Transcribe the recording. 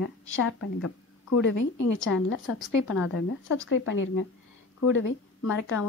Share பண்ணுங்கள். கூடவே எங்கள் சேனலை சப்ஸ்கிரைப் பண்ணாதவங்க சப்ஸ்கிரைப் பண்ணிடுங்க. கூடவே மறக்காமல்.